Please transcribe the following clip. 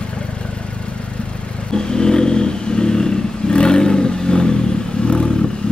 (no speech)